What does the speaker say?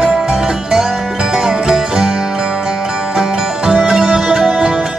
(no speech)